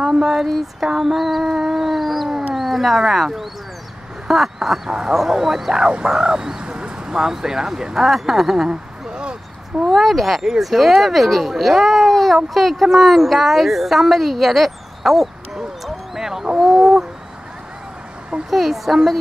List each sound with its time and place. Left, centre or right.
0.2 s speech: centre
0.8 s cat: centre
4.3 s speech: centre
4.8 s speech: centre
7.1 s speech: centre
8.6 s a sound: right
9.8 s a woman's voice: centre
16.5 s a sound: centre
18.5 s speech: centre